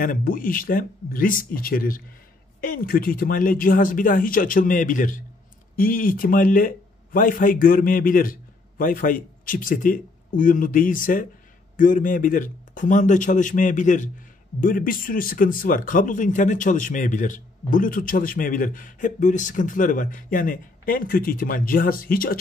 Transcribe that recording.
Yani bu işlem risk içerir. En kötü ihtimalle cihaz bir daha hiç açılmayabilir. İyi ihtimalle Wi-Fi görmeyebilir. Wi-Fi chipseti uyumlu değilse görmeyebilir. Kumanda çalışmayabilir. Böyle bir sürü sıkıntısı var. Kablolu internet çalışmayabilir. Bluetooth çalışmayabilir. Hep böyle sıkıntıları var. Yani en kötü ihtimal cihaz hiç